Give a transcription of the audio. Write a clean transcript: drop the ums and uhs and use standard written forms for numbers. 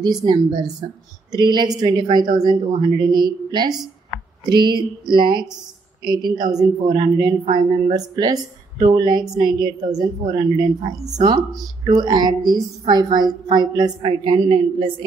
These numbers 3,25,208 plus 3,18,405 members plus 2,98,405. So to add this 5, 5, 5 plus 5 10, 9 plus